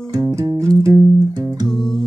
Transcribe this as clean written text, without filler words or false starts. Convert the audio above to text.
(no speech)